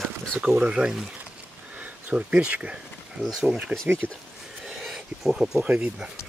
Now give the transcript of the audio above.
Высокоурожайный сорт перчика. За солнышко светит и плохо-плохо видно.